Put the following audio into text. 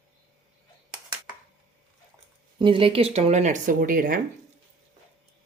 ഇനി ഇതിലേക്ക് ഇഷ്ടമുള്ള നട്ട്സ് കൂടി ഇടാം.